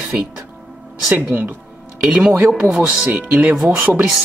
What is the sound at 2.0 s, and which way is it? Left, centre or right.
Speech, centre.